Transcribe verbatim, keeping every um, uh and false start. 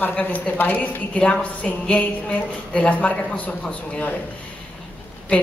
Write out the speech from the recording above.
Marcas de este país y creamos ese engagement de las marcas con sus consumidores.